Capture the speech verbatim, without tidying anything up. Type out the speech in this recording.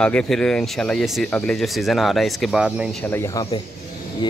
आगे फिर इंशाल्लाह ये अगले जो सीज़न आ रहा है इसके बाद मैं इंशाल्लाह यहाँ पे ये।